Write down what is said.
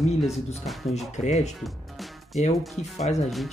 Milhas e dos cartões de crédito é o que faz a gente